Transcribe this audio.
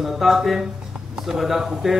Sănătate, să vă dea putere.